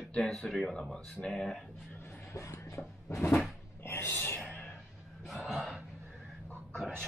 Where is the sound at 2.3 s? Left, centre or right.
Left.